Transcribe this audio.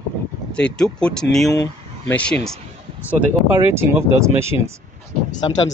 They do put new machines. So the operating of those machines, sometimes.